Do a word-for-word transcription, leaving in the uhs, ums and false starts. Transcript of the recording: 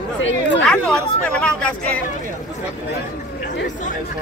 I know how to swim and I don't got scared.